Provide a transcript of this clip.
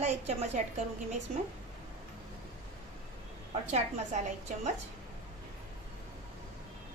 1 चम्मच ऐड करूँगी मैं इसमें, और चाट मसाला 1 चम्मच।